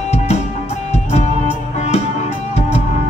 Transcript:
(no speech)